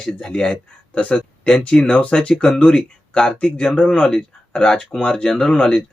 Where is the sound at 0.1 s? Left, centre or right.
Left.